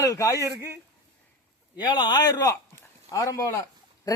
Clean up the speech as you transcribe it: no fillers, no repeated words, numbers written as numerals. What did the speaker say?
காய் இருக்கு. ஏலம் 1000 ரூபா ஆரம்ப விலை.